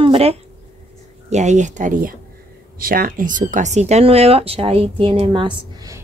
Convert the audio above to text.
Y ahí estaría ya en su casita nueva, ya ahí tiene más.